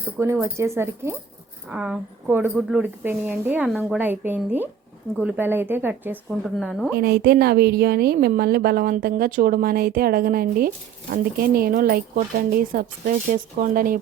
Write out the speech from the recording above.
కుట్టుకుని వచ్చేసరికి కోడిగుడ్లు ఉడికిపోయినాయండి. అన్నం కూడా అయిపోయింది. ఉల్లిపాయలు అయితే కట్ చేసుకుంటున్నాను. నేనైతే నా వీడియోని మిమ్మల్ని బలవంతంగా చూడమని అయితే అడగనండి. అందుకే నేను లైక్ కొట్టండి, సబ్స్క్రైబ్ చేసుకోండి అని.